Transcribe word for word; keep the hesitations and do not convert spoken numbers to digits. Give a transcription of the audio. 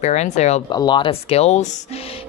Experience, there are a lot of skills.